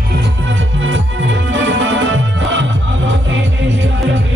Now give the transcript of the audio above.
(no speech)